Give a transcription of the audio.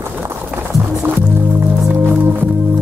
(no speech)